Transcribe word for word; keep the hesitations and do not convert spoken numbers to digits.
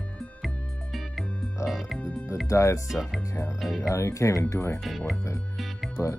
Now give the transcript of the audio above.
Uh, the, the diet stuff, I can't, I, I can't even do anything with it. But